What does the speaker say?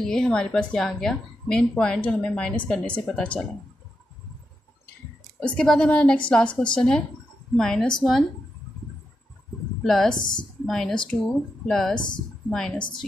ये हमारे पास क्या आ गया, मेन पॉइंट जो हमें माइनस करने से पता चला। उसके बाद हमारा next last question है -1 plus -2 plus -3।